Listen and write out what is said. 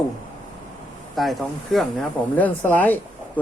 ใต้ท้องเครื่องนะครับผมเลื่อนสไลด์